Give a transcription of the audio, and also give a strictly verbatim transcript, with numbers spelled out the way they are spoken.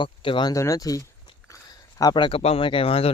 વખતે વાંધો નથી, આપણા કપામાં કાંઈ વાંધો.